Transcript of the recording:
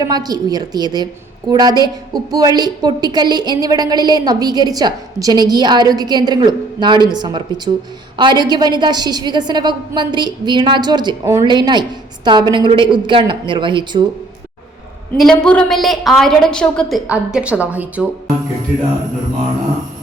ാക്കി ഉയർത്തിയത്. കൂടാതെ ഉപ്പുവള്ളി, പൊട്ടിക്കല്ല് എന്നിവിടങ്ങളിലെ നവീകരിച്ച ജനകീയ ആരോഗ്യ കേന്ദ്രങ്ങളും നാടിനു സമർപ്പിച്ചു. ആരോഗ്യ വനിതാ ശിശുവികസന വകുപ്പ് മന്ത്രി വീണ ജോർജ് ഓൺലൈനായി സ്ഥാപനങ്ങളുടെ ഉദ്ഘാടനം നിർവഹിച്ചു. നിലമ്പൂർ എംഎൽഎ ആര്യാടൻ ഷൗക്കത്ത് അധ്യക്ഷത വഹിച്ചു. കെട്ടിട നിർമ്മാണ.